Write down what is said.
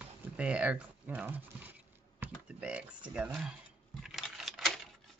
The bag, or, you know, keep the bags together.